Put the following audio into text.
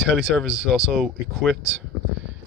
Teleservice is also equipped.